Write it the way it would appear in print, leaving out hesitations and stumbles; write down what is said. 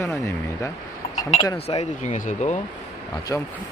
3,000원입니다. 3,000원 사이즈 중에서도 좀 큰.